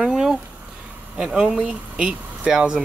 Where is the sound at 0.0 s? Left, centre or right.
Centre.